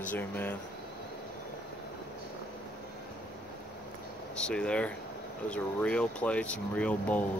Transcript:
Zoom in. See there? Those are real plates and real bowls.